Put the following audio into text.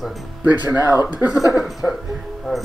Bitching out.